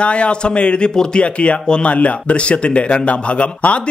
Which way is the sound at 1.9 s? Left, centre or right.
Left.